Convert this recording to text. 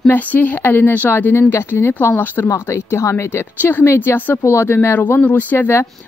Məsih Əlinəjadinin qətlini planlaşdırmaqda ittiham edib. Çex mediası Polad Ömərovun Rusiya və